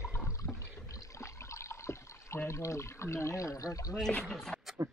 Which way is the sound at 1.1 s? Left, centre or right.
Left.